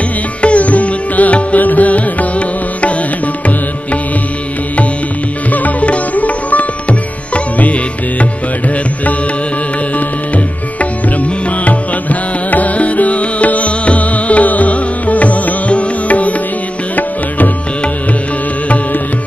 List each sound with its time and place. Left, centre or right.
0.4 s music: left
5.5 s sitar: left
9.9 s music: left